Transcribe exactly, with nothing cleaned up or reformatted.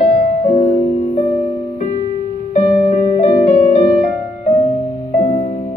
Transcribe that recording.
(no speech)